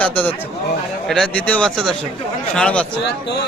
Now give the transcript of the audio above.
চার দাঁত হচ্ছে। এটা দ্বিতীয় বাচ্চা দর্শক, ষাঁড় বাচ্চা।